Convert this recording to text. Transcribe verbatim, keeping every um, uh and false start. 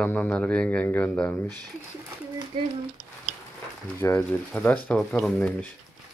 Merve yengen göndermiş. Teşekkür ederim. Rica ederiz. Hadi aç da bakalım neymiş.